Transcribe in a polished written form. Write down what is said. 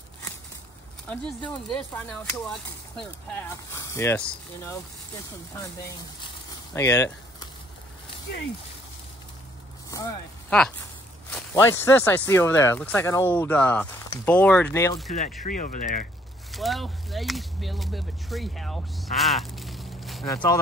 I'm just doing this right now so I can clear a path. Yes. You know, just for the time being. I get it. Jeez. All right. Ha! What's this I see over there? Looks like an old board nailed to that tree over there. Well, that used to be a little bit of a tree house. Ah. And that's all.